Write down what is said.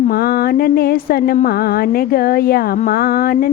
માનને સન્માન ગયા, માન.